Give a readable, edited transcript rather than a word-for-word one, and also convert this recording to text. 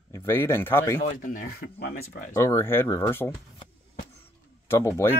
Evade and copy. I've always been there. Why am I surprised? Overhead reversal. Double blade.